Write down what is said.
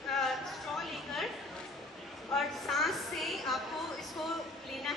Straw लेकर और सांस से आपको इसको लेना।